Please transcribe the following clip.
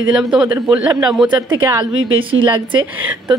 দিলাম। তোমাদের বললাম না মোচার থেকে আলুই বেশি লাগছে। তো।